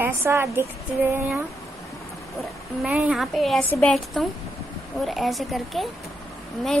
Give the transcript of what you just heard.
ऐसा दिखते हैं यहाँ, और मैं यहाँ पे ऐसे बैठता हूँ और ऐसे करके मैं।